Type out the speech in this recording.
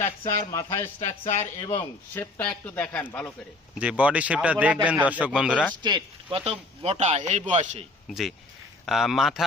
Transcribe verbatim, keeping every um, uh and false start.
Structure, মাথায় structure এবং শেপটা একটু দেখান ভালো করে। জি, বডি শেপটা দেখবেন দর্শক বন্ধুরা। স্ট্রেট, কত মোটা এই বয়সে। জি, আহ, মাথা।